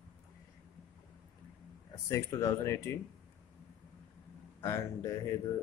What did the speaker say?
6, 2018, and here the